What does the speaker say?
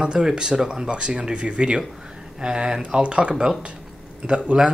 Another episode of unboxing and review video, and I'll talk about the